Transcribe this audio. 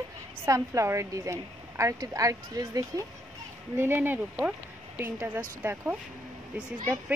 সানফ্লাওয়ারের design. আরেকটি dress দেখি, লিলেনের উপর প্রিন্টটা জাস্ট দেখো, this is the.